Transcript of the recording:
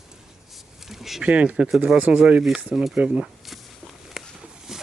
Piękne, te dwa są zajebiste na pewno.